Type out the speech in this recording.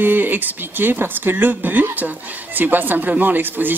Expliquer parce que le but, c'est pas simplement l'exposition.